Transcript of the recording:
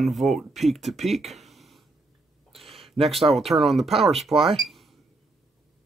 Volt peak to peak. Next, I will turn on the power supply.